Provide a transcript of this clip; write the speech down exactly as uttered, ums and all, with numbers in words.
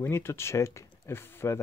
We need to check if uh, the